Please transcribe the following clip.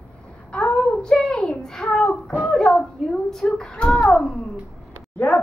Oh, James, how good of you to come. Yeah.